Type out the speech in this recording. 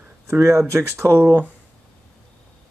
Three objects total.